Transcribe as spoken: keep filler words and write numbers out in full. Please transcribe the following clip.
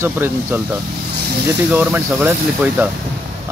प्रयत्न चलता. B J P government सगळेंच लिपयता.